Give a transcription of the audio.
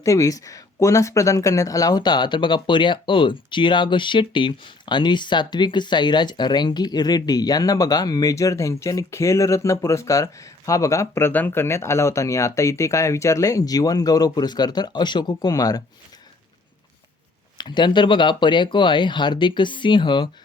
23 कोणास प्रदान करण्यात आला होता? तर बघा, पर्याय अ चिराग शेट्टी आणि सात्विक साईराज रँकी रेड्डी यांना बघा मेजर ध्यानचंद खेलरत्न पुरस्कार हा बघा प्रदान करण्यात आला होता. आणि आता इथे काय विचारले? जीवन गौरव पुरस्कार, तर अशोक कुमार. त्यानंतर बघा, पर्याय क आहे हार्दिक सिंह.